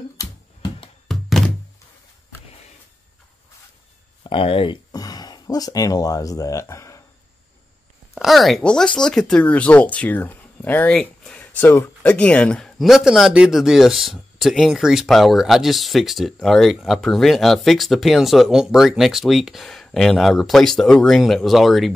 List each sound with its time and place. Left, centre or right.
0.2 s a sound: centre
1.0 s thunk: centre
4.2 s speech: left
8.1 s speech: centre